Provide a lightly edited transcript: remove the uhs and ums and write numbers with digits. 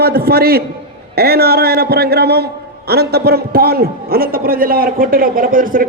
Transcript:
ఫరీద్, ఏ నారాయణపురం గ్రామం, అనంతపురం టౌన్, అనంతపురం జిల్లా వారి కోర్టులో బల ప్రదర్శన.